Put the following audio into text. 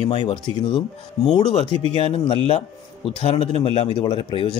വർദ്ധിക്കുന്നതും mood വർദ്ധിപ്പിക്കാനും നല്ല ഉദ്ധാരണത്തിനുമെല്ലാം ഇത് വളരെ പ്രയോജനം.